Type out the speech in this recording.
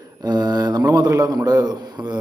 നമ്മൾ മാത്രമല്ല, നമ്മുടെ